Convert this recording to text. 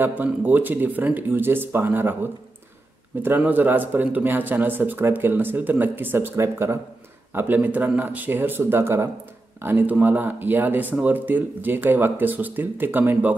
आपण गोचे different uses पाहणार आहोत. मित्रांनो, जर आजपर्यंत तुम्ही हा चॅनल सबस्क्राईब केला नसेल तर नक्की सबस्क्राईब करा, आपल्या मित्रांना शेअरसुद्धा करा आणि तुम्हाला या लेसनवरतील जे काही वाक्य सुचतील ते कमेंट बॉक्स.